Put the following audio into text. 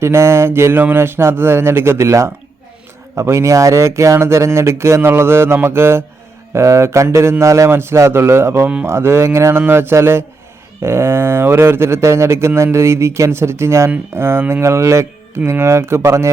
പിന്നെ ജയിൽ നോമിനേഷനകത്ത് തിരഞ്ഞെടുക്കത്തില്ല. അപ്പോൾ ഇനി ആരെയൊക്കെയാണ് തിരഞ്ഞെടുക്കുക എന്നുള്ളത് നമുക്ക് കണ്ടിരുന്നാലേ മനസ്സിലാകത്തുള്ളൂ. അപ്പം അത് എങ്ങനെയാണെന്ന് വെച്ചാൽ ഓരോരുത്തരെ തിരഞ്ഞെടുക്കുന്നതിന്റെ രീതിക്കനുസരിച്ച് ഞാൻ നിങ്ങൾക്ക് പറഞ്ഞു.